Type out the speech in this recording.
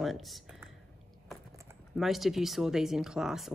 Most of you saw these in class.